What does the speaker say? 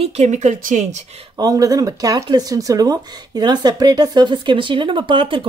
Chemical change. அவங்கள தான் நம்ம கேட்டலிஸ்ட்னு சொல்லுவோம். இதெல்லாம் செப்பரேட்டாக சர்ஃபேஸ் கெமிஸ்ட்ரியில் நம்ம பார்த்துருக்கோம்.